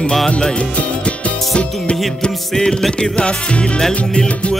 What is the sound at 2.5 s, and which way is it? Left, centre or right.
Music, centre.